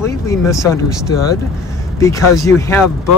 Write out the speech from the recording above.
Completely misunderstood because you have both.